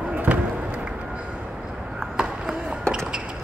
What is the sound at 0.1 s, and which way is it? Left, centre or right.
Basketball bounce, right.